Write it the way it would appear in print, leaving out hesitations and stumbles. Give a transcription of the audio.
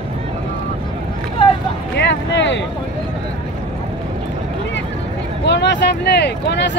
কে আপনি? কোন আছে আপনি? কোন আছে?